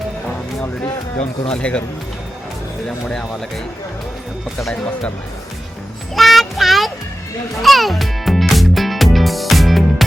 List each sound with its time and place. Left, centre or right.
1.5 s speech: centre
6.1 s child singing: centre
7.6 s music: centre